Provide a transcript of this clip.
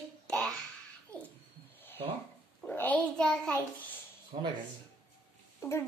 କଣ? ଏଇଟା ଖାଇଛି। କଣଟା ଖାଇଛୁ?